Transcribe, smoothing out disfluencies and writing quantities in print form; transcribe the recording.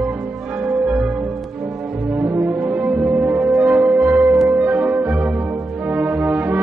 (no speech)